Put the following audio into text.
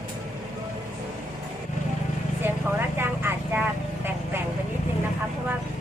เสียงของรักจังอาจจะแบ่งๆไปนิดนึงนะคะ เพราะว่า